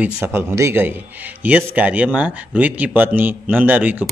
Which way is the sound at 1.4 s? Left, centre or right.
Right.